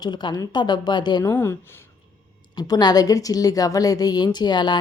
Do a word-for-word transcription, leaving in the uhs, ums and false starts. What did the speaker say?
అంతా డబ్బు అదేను. ఇప్పుడు నా దగ్గర చిల్లి గవ్వలేదే, ఏం చేయాలా?